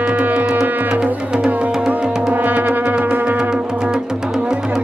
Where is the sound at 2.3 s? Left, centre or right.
Right.